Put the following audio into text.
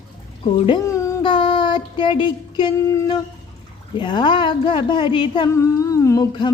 കൊടുങ്കാറ്റടിക്കുന്നു രാഗഭരിതം മുഖം.